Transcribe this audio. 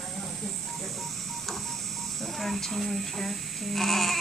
So grunting, retracting.